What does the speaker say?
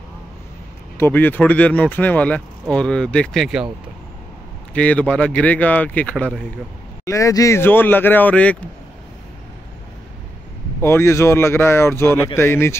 तो अभी ये थोड़ी देर में उठने वाला है और देखते हैं क्या होता है, कि ये दोबारा गिरेगा कि खड़ा रहेगा। ले जी, जोर लग रहा है और एक और ये जोर लग रहा है और जोर लगता है नीचे।